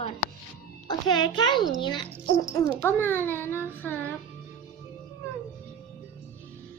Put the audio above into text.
โอเค แค่อย่างนี้นะอูก็มาแล้วนะครับ